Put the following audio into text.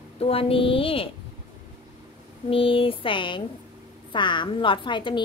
ตัวนี้ มีแสง 3 หลอดไฟจะมี